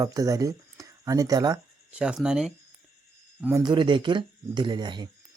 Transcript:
प्राप्त झाली आणि त्याला शासनाने मंजुरी देखील दिलेली आहे.